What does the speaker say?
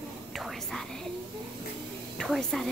Tor said it. Tor said it.